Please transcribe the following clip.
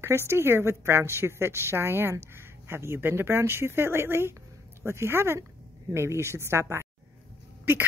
Christy here with Brown Shoe Fit Cheyenne. Have you been to Brown Shoe Fit lately? Well, if you haven't, maybe you should stop by. Because